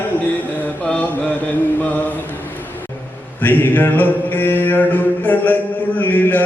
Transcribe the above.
പണ്ഡിത പാമരന്മാർ. സ്ത്രീകളൊക്കെ അടുക്കളക്കുള്ളില.